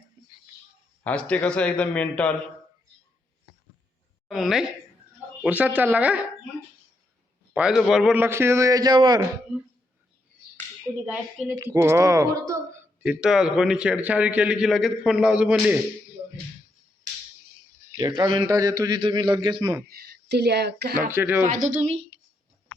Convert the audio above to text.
हसते कसं एकदम मेंटल. मग नाही उरसात चालला का? पाहिजे बरोबर लक्ष देतो याच्यावर. कोणी गायब केलं? हो. तिथंच कोणी छेडछाड केली की लगेच फोन लावतो मले. एका मिनिटात येतो तिथं मी लगेच मग. तिला लक्ष ठेव. पाहतो तुम्ही.